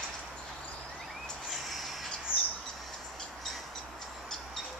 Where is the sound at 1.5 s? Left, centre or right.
Centre.